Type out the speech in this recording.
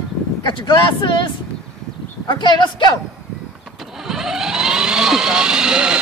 Got your glasses? Okay, let's go.